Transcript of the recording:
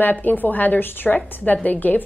MapInfo header struct that they gave